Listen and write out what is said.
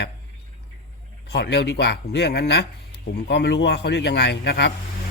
ถอดเร็วดีกว่า ผมเรียกอย่างนั้นนะ ผมก็ไม่รู้ว่าเขาเรียกยังไงนะครับ